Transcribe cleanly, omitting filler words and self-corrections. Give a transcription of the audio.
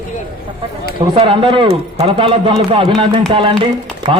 ఒకసారి అందరూ కరతాళ ధ్వనులతో అభినందించాలండి.